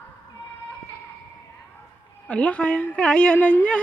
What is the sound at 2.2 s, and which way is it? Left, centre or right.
Speech, centre.